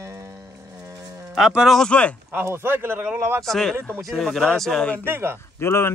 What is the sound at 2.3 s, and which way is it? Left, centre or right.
Speech, right.